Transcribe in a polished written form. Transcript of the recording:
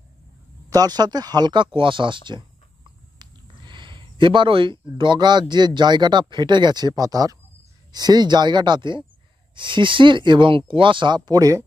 তার সাথে হালকা কুয়াশা আসছে। এবার ওই ডগা যে জায়গাটা ফেটে গেছে পাতার, সেই জায়গাটাতে শিশির এবং কুয়াশা পড়ে।